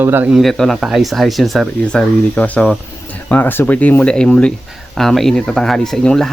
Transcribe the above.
Sobrang init, walang kaayos-ayos yung sarili ko. So mga ka-super team, muli ay muli, mainit na tanghali sa inyong lahat.